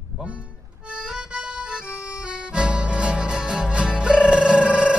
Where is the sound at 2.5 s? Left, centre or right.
Right.